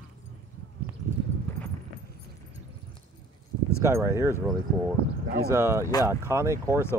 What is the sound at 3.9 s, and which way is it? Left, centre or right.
Speech, centre.